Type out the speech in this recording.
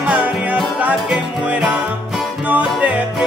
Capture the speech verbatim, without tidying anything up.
Amaré hasta que muera, no te